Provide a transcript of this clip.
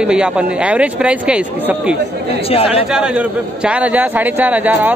भैया, अपन average price क्या है इसकी सबकी? 4,500 रुपये. 4,000, 4,500 और।